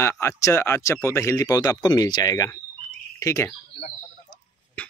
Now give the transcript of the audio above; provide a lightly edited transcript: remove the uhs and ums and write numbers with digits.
अच्छा अच्छा पौधा, हेल्दी पौधा आपको मिल जाएगा, ठीक है।